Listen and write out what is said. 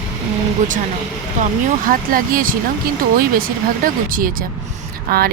গুছানো। তো আমিও হাত লাগিয়েছিলাম, কিন্তু ওই বেশিরভাগটা গুছিয়েছে। আর।